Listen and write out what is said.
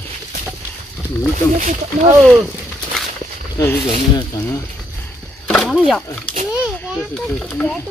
Ừ. Nó này.